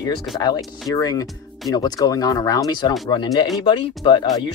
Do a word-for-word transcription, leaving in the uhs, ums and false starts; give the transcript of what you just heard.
Ears because I like hearing, you know, what's going on around me so I don't run into anybody. But uh, usually